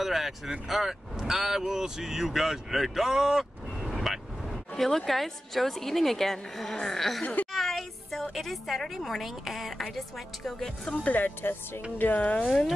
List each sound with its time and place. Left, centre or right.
0.0 s a woman's voice: centre
11.1 s speech: left
12.0 s speech: left